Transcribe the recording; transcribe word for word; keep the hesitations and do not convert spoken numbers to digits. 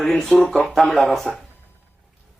சுருக்கம் தமிழ் அரசன்.